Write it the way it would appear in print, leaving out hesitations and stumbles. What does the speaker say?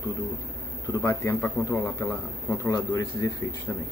Tudo batendo para controlar pela controladora esses efeitos também.